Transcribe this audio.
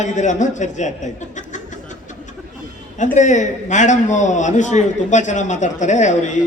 ಆಗಿದ್ದೀರಾ ಅನ್ನೋ ಚರ್ಚೆ ಆಗ್ತಾ ಇತ್ತು. ಅಂದ್ರೆ ಮೇಡಮ್ ಅನುಶ್ರೀ ತುಂಬಾ ಚೆನ್ನಾಗಿ ಮಾತಾಡ್ತಾರೆ ಅವರು.